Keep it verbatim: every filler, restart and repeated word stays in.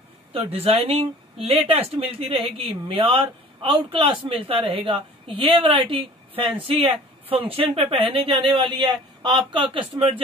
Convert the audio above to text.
तो designing latest मिलती रहेगी, म्यार आउट क्लास मिलता रहेगा। ये वैरायटी फैंसी है, फंक्शन पे पहने जाने वाली है। आपका कस्टमर।